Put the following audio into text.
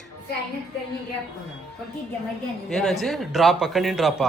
ಏನಜ್ಜಿ, drop? ಕಣ್ಣಿನ drop?